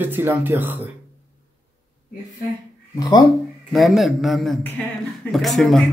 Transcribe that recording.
שצילמתי אחרי. יפה. נכון? מהמם, מהמם. כן. מקסימה.